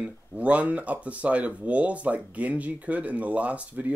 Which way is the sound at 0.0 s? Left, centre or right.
Centre.